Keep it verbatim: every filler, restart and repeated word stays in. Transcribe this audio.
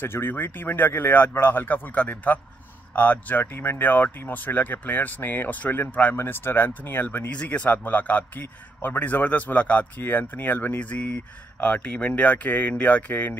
से जुड़ी हुई। टीम इंडिया के लिए आज बड़ा हल्का फुल्का दिन था। आज टीम इंडिया और टीम ऑस्ट्रेलिया के प्लेयर्स ने Australian prime minister Anthony Albanese के साथ मुलाकात की और बड़ी ज़बरदस्त मुलाकात की। Anthony Albanese team India के इंडिया के।